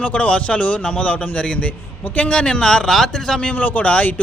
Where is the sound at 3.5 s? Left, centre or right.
Left.